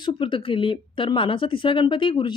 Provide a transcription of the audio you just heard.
सुपूर्द केली. तर मानाचा तिसरा गणपती गुरुजी.